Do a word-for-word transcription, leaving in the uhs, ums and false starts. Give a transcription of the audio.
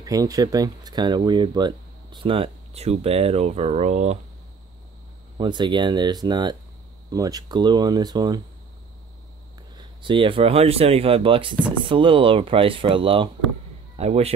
Paint chipping, it's kind of weird, but it's not too bad overall. Once again, there's not much glue on this one. So yeah, for a hundred seventy-five bucks, it's, it's a little overpriced for a low. I wish